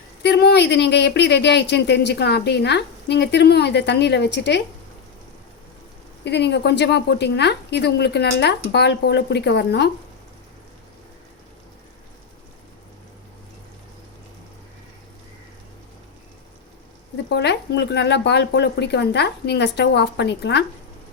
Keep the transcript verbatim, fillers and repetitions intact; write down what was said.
திரும்பவும் இது நீங்கள் எப்படி ரெடி ஆயிடுச்சுன்னு தெரிஞ்சுக்கலாம் அப்படின்னா, நீங்கள் திரும்பவும் இதை தண்ணியில் வச்சுட்டு இது நீங்கள் கொஞ்சமாக போட்டிங்கன்னா இது உங்களுக்கு நல்லா பால் போல் பிடிக்க வரணும். இது போல் உங்களுக்கு நல்லா பால் போல் பிடிக்க வந்தால் நீங்கள் ஸ்டவ் ஆஃப் பண்ணிக்கலாம்.